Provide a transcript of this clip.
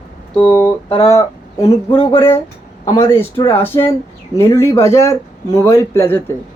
তো তারা অনুগ্রহ করে আমাদের স্টোরে আসেন, নেলুলি বাজার মোবাইল প্লাজাতে।